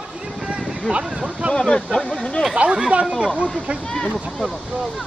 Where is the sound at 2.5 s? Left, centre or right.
Right.